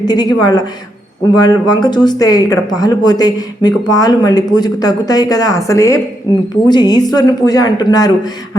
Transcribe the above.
తిరిగి వాళ్ళు వంక చూస్తే ఇక్కడ పాలు పోతే మీకు పాలు మళ్ళీ పూజకు తగ్గుతాయి కదా, అసలే పూజ ఈశ్వరుని పూజ అంటున్నారు.